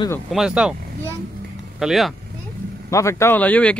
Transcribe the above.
¿Cómo has estado? Bien. ¿Calidad? Sí. ¿No ha afectado la lluvia aquí?